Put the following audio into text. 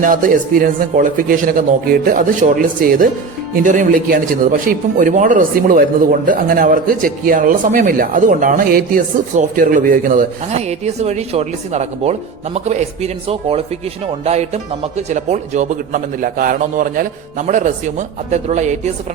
അതിനകത്ത് എക്സ്പീരിയൻസും ക്വാളിഫിക്കേഷനൊക്കെ നോക്കിയിട്ട് അത് ഷോർട്ട് ലിസ്റ്റ് ചെയ്ത് ഇന്റർവ്യൂ വിളിക്കുകയാണ് ചെയ്യുന്നത്. പക്ഷേ ഇപ്പം ഒരുപാട് റെസ്യൂമുകൾ വരുന്നത് കൊണ്ട് അങ്ങനെ അവർക്ക് ചെക്ക് ചെയ്യാനുള്ള സമയമില്ല. അതുകൊണ്ടാണ് ATS സോഫ്റ്റ്വെയറുകൾ ഉപയോഗിക്കുന്നത്. അങ്ങനെ ATS വഴി ഷോർട്ട് ലിസ്റ്റ് നടക്കുമ്പോൾ നമുക്ക് എക്സ്പീരിയൻസോ ക്വാളിഫിക്കേഷനോ ഉണ്ടായിട്ടും നമുക്ക് ചിലപ്പോൾ ജോബ് കിട്ടണമെന്നില്ല. കാരണം എന്ന് പറഞ്ഞാൽ നമ്മുടെ റെസ്യൂം അത്തരത്തിലുള്ള ATS.